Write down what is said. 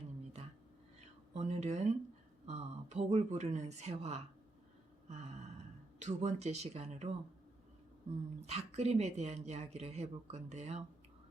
입니다. 오늘은 복을 부르는 세화 두 번째 시간으로 닭그림에 대한 이야기를 해볼 건데요.